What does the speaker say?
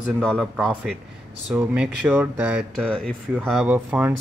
Dollar profit. So make sure that if you have a funds